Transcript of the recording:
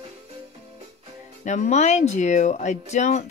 Now, mind you, I don't